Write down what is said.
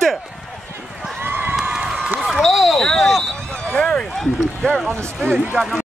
There. Too slow. Gary, on the spin, you got number.